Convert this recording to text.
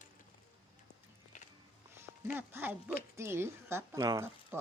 Na phai buti kapa kapa.